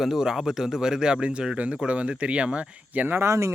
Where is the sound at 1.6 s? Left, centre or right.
Right.